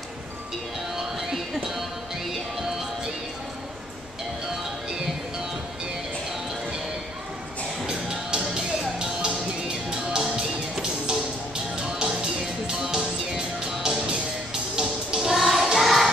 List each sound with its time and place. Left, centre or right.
1.5 s music: centre
7.8 s music: centre